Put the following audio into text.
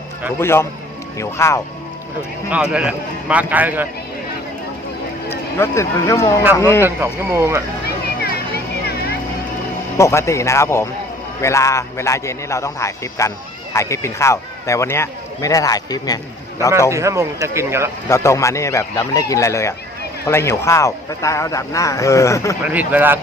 คุณผู้ชมหิวข้าว ข้าวด้วยแหละ มาไกลไง รถติดเป็นชั่วโมง นั่งรถกัน2 ชั่วโมงอ่ะ ปกตินะครับผม เวลาเย็นนี่เราต้องถ่ายคลิปกันถ่ายคลิปกินข้าว แต่วันเนี้ยไม่ได้ถ่ายคลิปไง เราตรง 4-5 โมงจะกินกันแล้ว เราตรงมานี่แบบเราไม่ได้กินอะไรเลยอ่ะก็เลยหิวข้าว ไปตายเอาดับหน้า เออ มันผิดเวลา